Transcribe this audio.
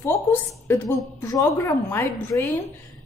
Focus, it will program my brain.